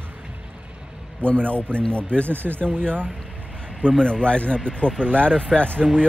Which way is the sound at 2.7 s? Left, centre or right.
Right.